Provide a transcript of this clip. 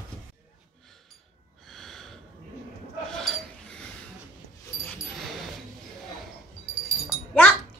Yeah.